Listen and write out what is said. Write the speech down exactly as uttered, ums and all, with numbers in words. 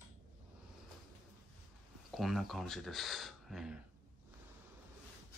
こんな感じです。えー。